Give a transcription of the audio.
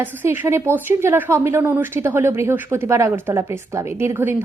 অ্যাসোসিয়েশনের পশ্চিম জেলা সম্মেলন অনুষ্ঠিত হল বৃহস্পতিবার আগরতলা প্রেস ক্লাবে। দীর্ঘদিন।